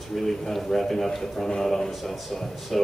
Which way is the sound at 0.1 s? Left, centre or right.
Centre.